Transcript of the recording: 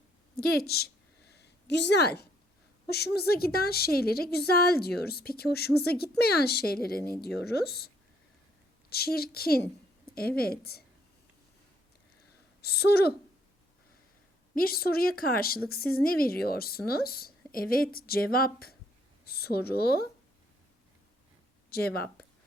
Geç. Güzel. Hoşumuza giden şeylere güzel diyoruz. Peki hoşumuza gitmeyen şeylere ne diyoruz? Çirkin. Evet. Soru. Bir soruya karşılık siz ne veriyorsunuz? Evet, cevap. Soru, cevap.